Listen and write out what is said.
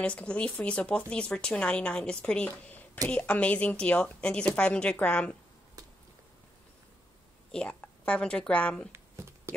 It's completely free. So both of these for $2.99 is pretty amazing deal. And these are 500 gram. Yeah, 500 gram.